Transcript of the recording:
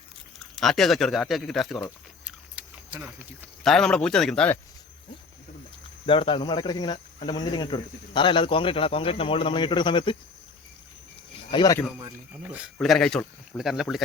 ആട്ടിയൊക്കെ വെച്ച് കൊടുക്കുക. ആട്ടിയൊക്കെ ടേസ്റ്റ് കുറവ്. താഴെ നമ്മുടെ പൂച്ച നിൽക്കും താഴെ. ഇതവിടെ താഴെ നമ്മൾ ഇടയ്ക്കിടയ്ക്ക് ഇങ്ങനെ എന്റെ മുന്നിൽ ഇങ്ങനെ ഇട്ട് കൊടുക്കും. തറയല്ല, അത് കോൺക്രീറ്റ് ആണ്. കോൺക്രീറ്റിന്റെ മുകളിൽ നമ്മൾ ഇട്ട് കൊടുക്കുന്ന സമയത്ത് കൈ വറയ്ക്കുന്നു. പുള്ളിക്കാരൻ കഴിച്ചോളൂ. പുള്ളിക്കാരനല്ല, പുള്ളിക്കാരി.